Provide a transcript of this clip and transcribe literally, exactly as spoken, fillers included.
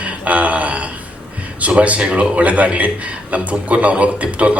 ಆ, ಶುಭಾಶಯಗಳು, ಒಳ್ಳೇದಾಗಲಿ. ನಮ್ಮ ತುಮಕೂರಿನವರು, ತಿಪ್ಟೂರ್ನವರು.